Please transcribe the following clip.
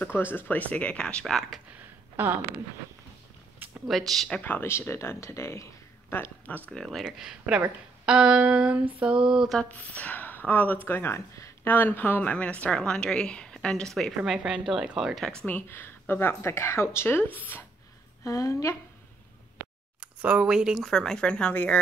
The closest place to get cash back, which I probably should have done today, but I'll just do it later. Whatever. So that's all that's going on. Now that I'm home, I'm gonna start laundry and just wait for my friend to like call or text me about the couches. And yeah. So we're waiting for my friend Javier.